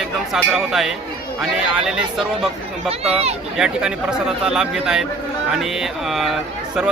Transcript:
एकदम साजरा होत आहे आणि आलेले सर्व भक्त या ठिकाणी प्रसादाचा लाभ घेत आहेत आणि सर्व.